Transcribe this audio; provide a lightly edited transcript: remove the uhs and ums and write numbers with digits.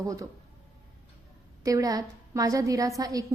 होतो. तेवढ्यात माझ्या धीराचा एक.